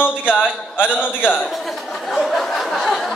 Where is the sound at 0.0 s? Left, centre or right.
Left.